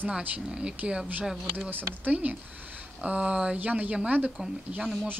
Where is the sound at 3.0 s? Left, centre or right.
Right.